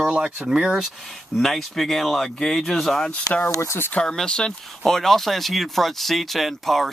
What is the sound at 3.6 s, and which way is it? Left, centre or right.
Speech, left.